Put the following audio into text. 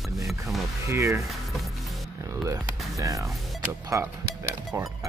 And then come up here and lift down to pop that part